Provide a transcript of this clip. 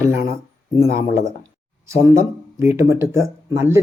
ാണ് ഇന്ന് നാമുള്ളത്. സ്വന്തം വീട്ടുമുറ്റത്ത് നല്ല.